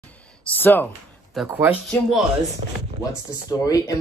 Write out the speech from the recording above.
So, the question was, what's the story in